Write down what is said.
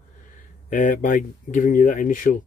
by giving you that initial